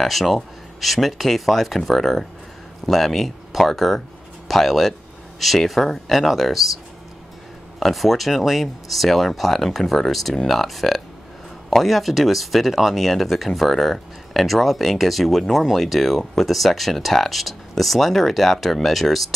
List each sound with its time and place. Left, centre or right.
0.0 s speech: centre
7.8 s speech: centre